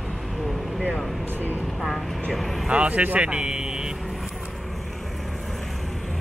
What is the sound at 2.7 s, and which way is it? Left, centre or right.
Speech, right.